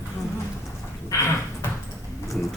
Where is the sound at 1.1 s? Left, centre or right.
Left.